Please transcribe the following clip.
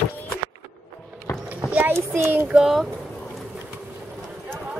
Y hay 5.